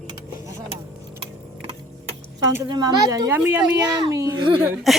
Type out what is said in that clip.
Sound ni Mama yan. Yummy, yummy, yummy.